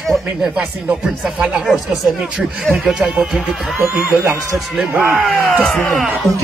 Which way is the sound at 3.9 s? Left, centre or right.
Centre.